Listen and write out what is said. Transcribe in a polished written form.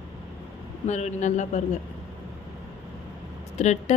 மறுபடியும் நல்லா பாருங்கள், த்ரெட்டை.